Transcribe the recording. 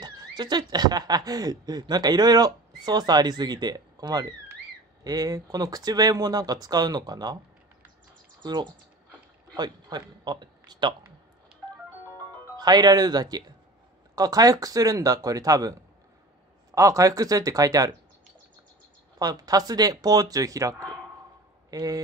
ちょ、なんかいろいろ操作ありすぎて困る。この口笛もなんか使うのかな。黒。はい、はい、あ、来た。入られるだけ。回復するんだ、これ多分。あ、回復するって書いてある。タスでポーチを開く。